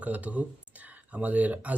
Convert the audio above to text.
বারাকাতুহু। আমাদের।